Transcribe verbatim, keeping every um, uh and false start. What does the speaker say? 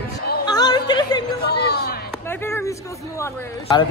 Oh, I was gonna say Moulin Rouge. My favorite musical is Moulin Rouge.